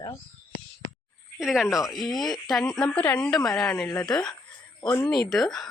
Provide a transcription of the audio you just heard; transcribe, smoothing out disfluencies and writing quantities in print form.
ഇത് കണ്ടോ, നമുക്ക് രണ്ട് മരമാണുള്ളത്. ഒന്നിത്.